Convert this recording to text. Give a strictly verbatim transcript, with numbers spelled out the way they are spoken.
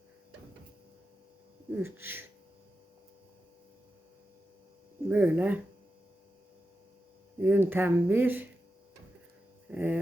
Üç. Böyle yöntem bir.